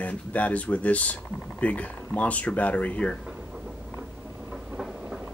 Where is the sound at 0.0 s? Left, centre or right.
Left.